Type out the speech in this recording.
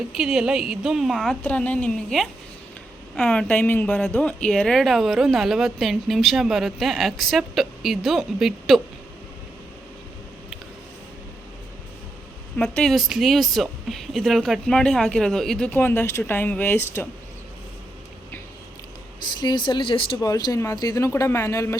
ಇದೆಯಲ್ಲ, ಇದು ಮಾತ್ರನೇ ನಿಮಗೆ ಟೈಮಿಂಗ್ ಬರೋದು 2 ಅವರು 48 ನಿಮಿಷ ಬರುತ್ತೆ, ಎಕ್ಸೆಪ್ಟ್ ಇದು ಬಿಟ್ಟು. ಮತ್ತು ಇದು ಸ್ಲೀವ್ಸು ಇದರಲ್ಲಿ ಕಟ್ ಮಾಡಿ ಹಾಕಿರೋದು, ಇದಕ್ಕೂ ಒಂದಷ್ಟು time waste. ಸ್ಲೀವ್ಸಲ್ಲಿ just ball chain ಮಾತ್ರ, ಇದನ್ನು ಕೂಡ ಮ್ಯಾನ್ಯುವಲ್.